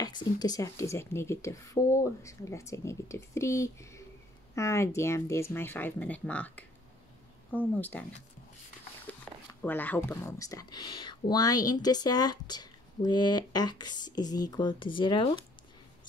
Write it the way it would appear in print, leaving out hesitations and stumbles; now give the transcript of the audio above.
X-intercept is at negative 4, so let's say negative 3. Ah, damn, there's my 5-minute mark. Almost done. Well, I hope I'm almost done. Y-intercept, where x is equal to 0.